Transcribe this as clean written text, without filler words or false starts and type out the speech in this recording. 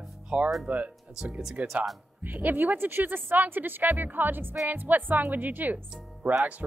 Hard, but it's a good time. If you had to choose a song to describe your college experience, what song would you choose? Rags.